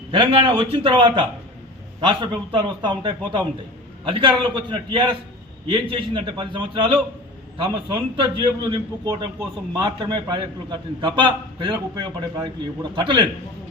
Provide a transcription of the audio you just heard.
తెలంగాణ వచ్చిన తర్వాత రాష్ట్ర ప్రభుత్వాలు వస్తూ ఉంటాయి, పోతూ ఉంటాయి. అధికారంలోకి వచ్చిన టీఆర్ఎస్ ఏం చేసిందంటే 10 సంవత్సరాలు తమ సొంత జేబులు నింపుకోవడం కోసం మాత్రమే ప్రాజెక్టులు కట్టింది తప్ప ప్రజలకు ఉపయోగపడే ప్రాజెక్టులు ఏవి కూడా కట్టలేదు.